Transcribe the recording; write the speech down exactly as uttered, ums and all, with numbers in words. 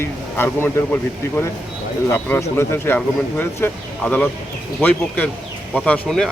আর্গুমেন্টের উপর ভিত্তি করে আপনারা শুনেছেন, সেই আর্গুমেন্ট হয়েছে। আদালত উভয় পক্ষের কথা শুনে।